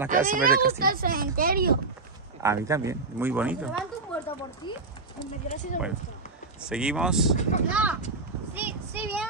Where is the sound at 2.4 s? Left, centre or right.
Centre.